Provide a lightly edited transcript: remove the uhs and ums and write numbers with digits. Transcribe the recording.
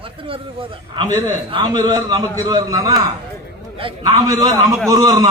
நாம் இருவர் நமக்கு இருவர். நாம் இருவர் நமக்கு ஒருவர்.